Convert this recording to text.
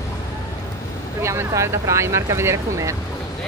Proviamo a entrare da Primark a vedere com'è.